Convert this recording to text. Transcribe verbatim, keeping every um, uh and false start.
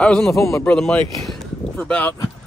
I was on the phone with my brother Mike for about